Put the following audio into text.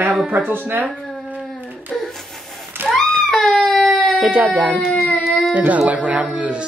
I have a pretzel snack? Good job, Dad. Good job. This is life when happens. There's a